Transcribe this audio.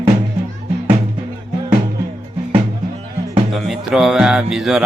તો મિત્રો, હવે આ બીજો.